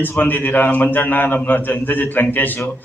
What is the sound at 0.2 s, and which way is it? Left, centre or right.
A man's voice, left.